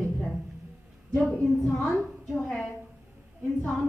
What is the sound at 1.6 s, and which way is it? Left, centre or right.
Speech, centre.